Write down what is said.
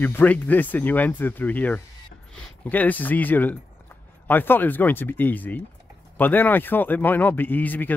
You break this and you enter through here. Okay, this is easier. I thought it was going to be easy, but then I thought it might not be easy because